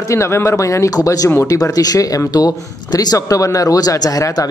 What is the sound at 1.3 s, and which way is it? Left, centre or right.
Speech, left.